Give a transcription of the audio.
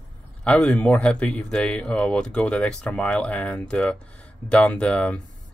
I would be more happy if they would go that extra mile and done the